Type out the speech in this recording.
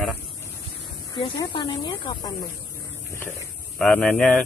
Merah. Biasanya panennya kapan, Bang? Panennya.